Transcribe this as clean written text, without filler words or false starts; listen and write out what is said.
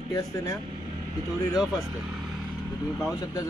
ती असते ना, ती थोडी रफ असते. तर तुम्ही पाहू शकता.